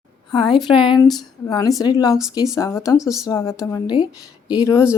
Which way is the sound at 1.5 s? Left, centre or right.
Centre.